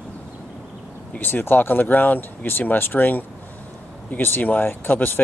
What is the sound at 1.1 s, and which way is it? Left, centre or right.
Speech, left.